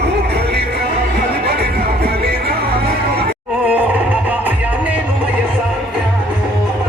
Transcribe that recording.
నేను.